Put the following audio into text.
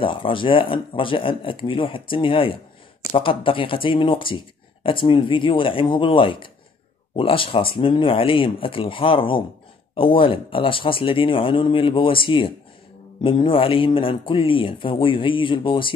رجاء رجاء أكملوا حتى النهاية، فقط دقيقتين من وقتك. أتمم الفيديو ودعمه باللايك. والأشخاص الممنوع عليهم أكل الحار هم: أولا الأشخاص الذين يعانون من البواسير، ممنوع عليهم منعا كليا، فهو يهيج البواسير.